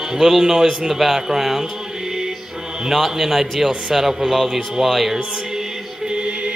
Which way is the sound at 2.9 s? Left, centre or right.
Centre.